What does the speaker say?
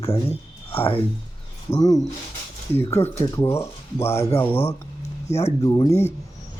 ठिकाणी आहे. म्हणून एकच तत्व बाळगावं. या दोन्ही.